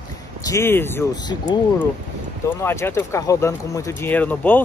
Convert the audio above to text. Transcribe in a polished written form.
Diesel, seguro. Então não adianta eu ficar rodando com muito dinheiro no bolso.